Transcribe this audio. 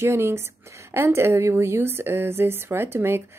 Joinnings, and we will use this thread to make